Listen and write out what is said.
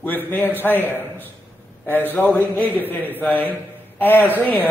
with men's hands, as though he needeth anything, as in